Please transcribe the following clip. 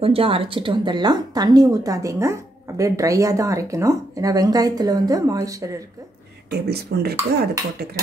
கொஞ்சம் அரைச்சிட்டு வந்துடலாம். தண்ணி ஊற்றாதீங்க, அப்படியே ட்ரையாக தான் அரைக்கணும். ஏன்னா வெங்காயத்தில் வந்து மாய்ஸ்சர் இருக்குது. டேபிள் ஸ்பூன் இருக்குது, அதை போட்டுக்கிறேன்.